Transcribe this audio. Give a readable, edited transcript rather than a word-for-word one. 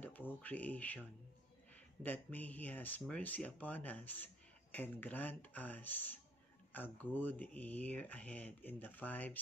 Of all creation, that may He has mercy upon us and grant us a good year ahead in the five.